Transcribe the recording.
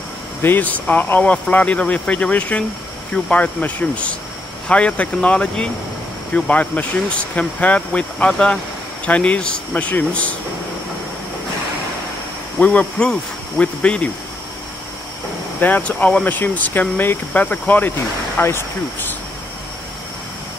These are our flooded refrigeration cube ice machines. Higher technology cube ice machines compared with other Chinese machines. We will prove with video that our machines can make better quality ice cubes.